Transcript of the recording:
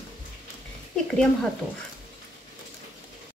И крем готов.